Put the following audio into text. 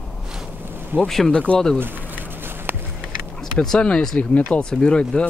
В общем, докладываю. Специально, если металл собирать, да,